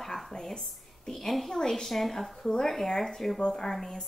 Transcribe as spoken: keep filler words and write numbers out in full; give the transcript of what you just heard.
Pathways, the inhalation of cooler air through both our nasal